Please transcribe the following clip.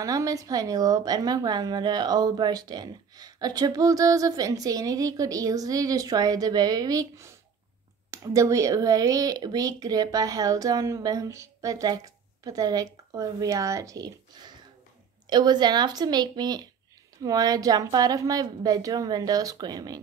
Miss Penelope, and my grandmother all burst in. A triple dose of insanity could easily destroy the very weak grip I held on pathetic reality. It was enough to make me want to jump out of my bedroom window screaming.